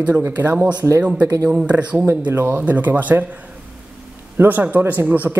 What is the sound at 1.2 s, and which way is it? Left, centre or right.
Speech, right.